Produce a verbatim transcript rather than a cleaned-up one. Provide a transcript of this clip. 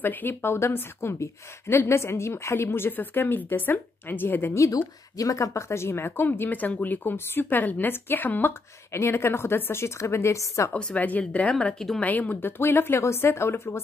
فالحليب powder ننصحكم به. هنا البنات عندي حليب مجفف كامل الدسم، عندي هذا نيدو، ديما كن partager ه معكم، ديما تنقول لكم سوبر البنات كيحمق. يعني أنا كناخذ هذا ال sachet تقريبا داير ستة أو سبعة ديال الدراهم، راه كيدوم معايا مده طويلة في les recettes اولا في الوصفات.